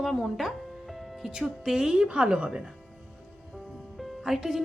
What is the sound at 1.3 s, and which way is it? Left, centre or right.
A woman's voice, centre.